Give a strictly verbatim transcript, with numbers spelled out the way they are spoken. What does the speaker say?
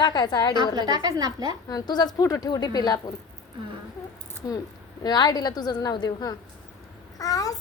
टाकायचा आयडीवर. आपलं टाकायचं ना आपल्या. तुझाच फोटो ठेवू डीपीला आपण. हा. आयडीला तुझंच नाव देऊ. हां.